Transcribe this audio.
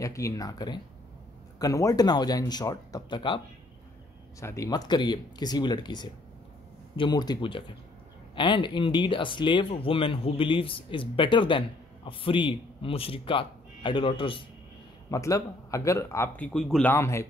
यकीन ना करें, कन्वर्ट ना हो जाए इन शॉर्ट, तब तक आप शादी मत करिए किसी भी लड़की से जो मूर्ति पूजक है। And indeed a slave woman who believes is better than a free मुशरिकात idolaters. मतलब अगर आपकी कोई गुलाम है,